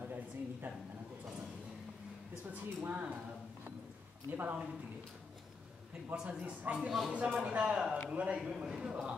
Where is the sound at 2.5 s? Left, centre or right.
Right.